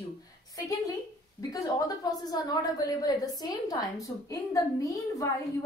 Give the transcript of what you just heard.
Secondly, because all the processes are not available at the same time, so in the meanwhile you